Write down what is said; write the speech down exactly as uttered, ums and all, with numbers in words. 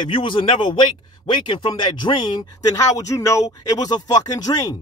If you was never wake, waking from that dream, then how would you know it was a fucking dream?